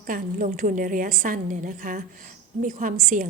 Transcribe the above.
การลงทุนในระยะสั้นเนี่ยนะคะ มีความเสี่ยง